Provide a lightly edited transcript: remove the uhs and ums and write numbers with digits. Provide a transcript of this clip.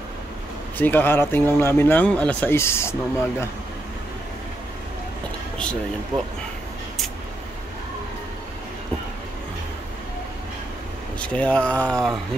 Kasi kakarating lang namin ng alas 6 ng umaga. So, yan po. Kaya